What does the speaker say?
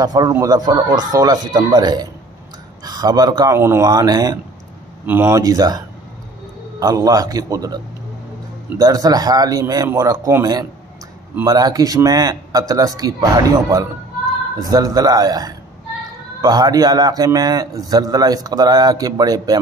सफ़र मुज़फ़्फ़र और 16 सितंबर है। ख़बर का उन्वान है मौजिज़ा, अल्लाह की कुदरत। दरअसल हाल ही में मोरक्को में मराकिश में अतलस की पहाड़ियों पर ज़लज़ला आया है। पहाड़ी इलाके में ज़लज़ला इस कदर आया कि बड़े।